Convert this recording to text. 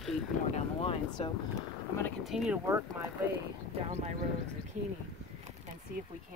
8 more down the line. So I'm going to continue to work my way down my row of zucchini and see if we can't.